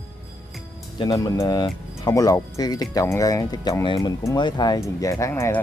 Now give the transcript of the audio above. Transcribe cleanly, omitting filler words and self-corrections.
Cho nên mình không có lột cái chất chồng ra. Chất chồng này mình cũng mới thay chừng vài tháng nay thôi.